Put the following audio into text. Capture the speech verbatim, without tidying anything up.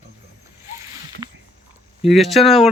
ಈಗ ಎಷ್ಟು ಜನ?